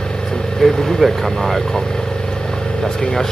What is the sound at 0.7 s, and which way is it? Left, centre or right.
Speech, centre.